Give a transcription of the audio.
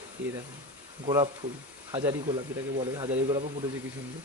এই দেখো গোলাপ ফুল, হাজারি গোলাপ যেটাকে বলে, হাজারি গোলাপও ফুটেছে কি সুন্দর।